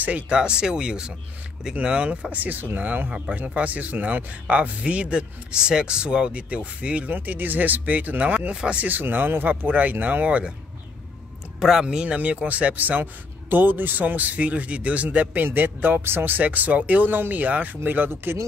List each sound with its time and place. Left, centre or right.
0.3 s speech: centre
2.3 s speech: right
7.2 s a man's voice: right; by 8.8 s centre
8.8 s a man's voice: right
11.8 s speech: centre
12.2 s a man's voice: right
17.8 s speech: right